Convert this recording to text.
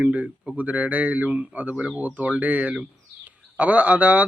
ഉണ്ട്. ഇപ്പോൾ കുതിരയുടെ ആയാലും അതുപോലെ പോത്തുകളുടെ ആയാലും. അപ്പോൾ അതാത്.